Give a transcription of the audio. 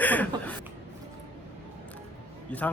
이상.